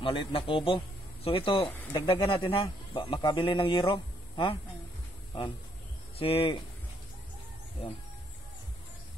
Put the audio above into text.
Maliit na kubo. So ito, dagdagan natin ha. Makabili ng yero, ha? Yan. Yan.